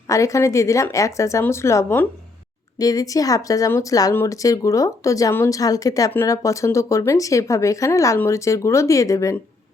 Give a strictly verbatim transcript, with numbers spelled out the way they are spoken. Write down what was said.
আর এখানে দিয়ে দিলাম এক চা চামচ লবণ, দিয়ে দিচ্ছি হাফ চা চামচ লাল মরিচের গুঁড়ো। তো যেমন ঝাল খেতে আপনারা পছন্দ করবেন সেইভাবে এখানে লাল মরিচের গুঁড়ো দিয়ে দেবেন।